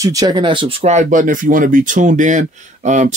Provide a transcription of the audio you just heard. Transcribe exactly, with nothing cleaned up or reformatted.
You checking that subscribe button if you want to be tuned in um,